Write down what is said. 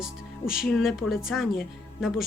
Usilne polecanie.